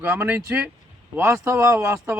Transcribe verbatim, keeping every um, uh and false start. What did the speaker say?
గమనించి వాస్తవ వాస్తవ.